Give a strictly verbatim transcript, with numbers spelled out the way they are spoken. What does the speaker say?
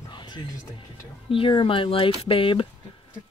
You just think you do. You're my life, babe.